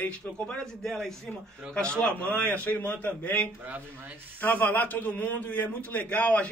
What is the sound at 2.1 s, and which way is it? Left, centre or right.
A man's voice, left.